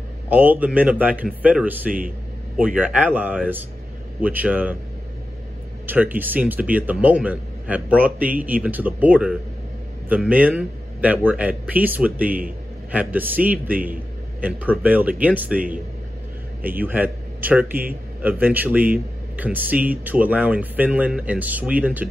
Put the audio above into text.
All the men of thy confederacy, or your allies, which Turkey seems to be at the moment, have brought thee even to the border. The men that were at peace with thee have deceived thee and prevailed against thee. And you had Turkey eventually concede to allowing Finland and Sweden to